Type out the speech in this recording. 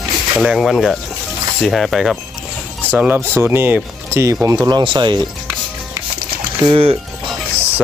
แมลงวันก็ สิหายไปครับ สำหรับสูตรนี้ที่ผมทดลองใส่ คือ